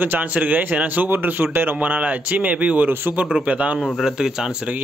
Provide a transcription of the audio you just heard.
Chance இருக்குது guys. ஏன்னா super troupe விட்டு ரொம்ப நாள் ஆச்சு. மேபி ஒரு சூப்பர் ட்ரூப் ஏதாவது விடுறதுக்கு சான்ஸ் இருக்குது.